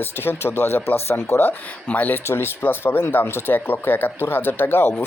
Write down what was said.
Registration, 14,000 plus run করা, mileage 40 plus পাবেন। দাম হচ্ছে 1,71,000 টাকা। অবশ্যই।